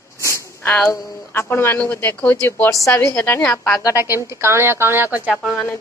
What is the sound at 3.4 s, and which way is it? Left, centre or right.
Speech, centre.